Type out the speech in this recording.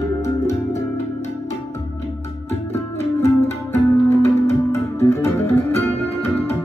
(no speech)